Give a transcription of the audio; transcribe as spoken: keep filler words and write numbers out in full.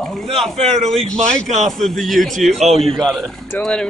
Not fair to leave Mike off of the YouTube. Oh, you got it. Don't let him.